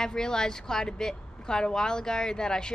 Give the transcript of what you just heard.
I've realized quite a while ago that I should.